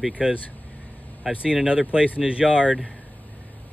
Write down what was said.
Because I've seen another place in his yard.